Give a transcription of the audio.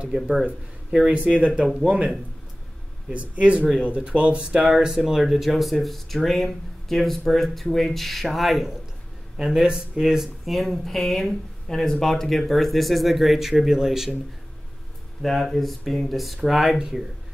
To give birth. Here we see that the woman is Israel. The 12 stars, similar to Joseph's dream, gives birth to a child. And this is in pain and is about to give birth. This is the Great Tribulation that is being described here.